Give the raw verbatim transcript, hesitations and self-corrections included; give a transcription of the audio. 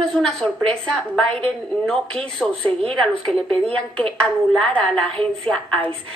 Es una sorpresa, Biden no quiso seguir a los que le pedían que anulara a la agencia ICE.